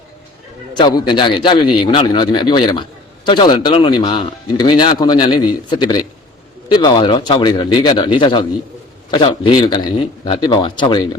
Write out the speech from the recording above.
ကြောက်ဘူးပြန်ကြခဲ့ကြပြီးရင်ခုနကကျွန်တော်ဒီမှာအပြည့်ဝရဲတယ်မှာ66ဆိုတလုံးလုံးနေမှာဒီတကွင်ညာခွန်တော့ညာလေးစီ17ပရိ1ပါဝါဆိုတော့6ပရိဆိုတော့4ကတ်တော့466စီ664လို့ကတ်လိုက်ရင်ဒါ1ပါဝါ6ပရိလို့။